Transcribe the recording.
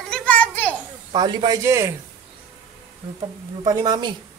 पाली पाहिजे. रुपाली मामी.